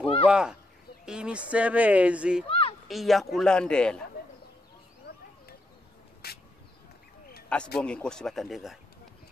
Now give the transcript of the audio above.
Ngoba imisebenzi iyakulandela. Asibonge inkosi bathandekayo.